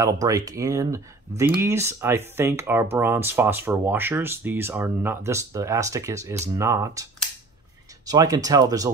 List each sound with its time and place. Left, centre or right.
0.0 s speech: centre
6.3 s speech: right
6.6 s speech: centre